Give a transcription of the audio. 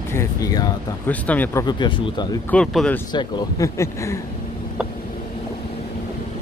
Che figata, questa mi è proprio piaciuta, il colpo del secolo.